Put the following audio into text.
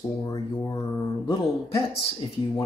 For your little pets, if you want.